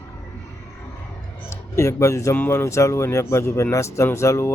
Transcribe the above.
એક બાજુ જમવાનું ચાલુ હોય ને એક બાજુ ભાઈ નાસ્તાનું ચાલુ હોય.